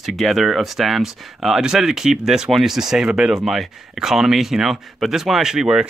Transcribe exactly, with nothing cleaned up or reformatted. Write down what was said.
Together of stands. Uh, I decided to keep this one just to save a bit of my economy, you know, but this one actually works.